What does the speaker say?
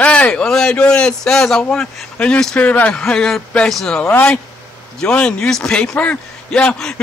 Hey, what are I doing? It says I want a newspaper back on regular basis, alright? You want a newspaper? Yeah.